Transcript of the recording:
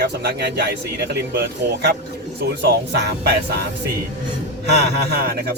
ครับสำนักงานใหญ่ศรีนครินทร์เบอร์โทรครับ 023834555 นะครับ